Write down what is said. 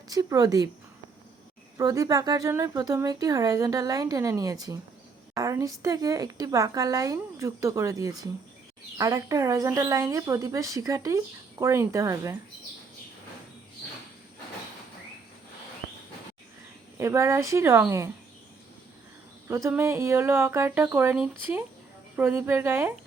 প্রদীপ। প্রদীপ আঁকার জন্য প্রথমে একটি হরাইজন্টাল লাইন টেনে নিয়েছি, তার নিচ থেকে একটি বাঁকা লাইন যুক্ত করে দিয়েছি। আর একটা হরাইজন্টাল লাইন দিয়ে প্রদীপের শিখাটি করে নিতে হবে। এবার আসি রঙে। প্রথমে ইয়েলো আকারটা করে নিচ্ছি প্রদীপের গায়ে।